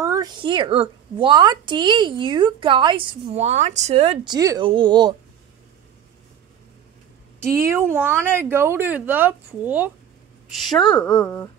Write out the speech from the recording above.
Here. What do you guys want to do? Do you want to go to the pool? Sure.